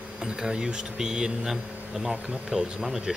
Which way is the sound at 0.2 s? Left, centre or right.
Centre.